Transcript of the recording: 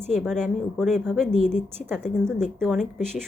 এবারে আমি উপরে এভাবে দিয়ে দিচ্ছি, তাতে কিন্তু দেখতে অনেক বেশি।